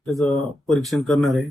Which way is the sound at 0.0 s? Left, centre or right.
Centre.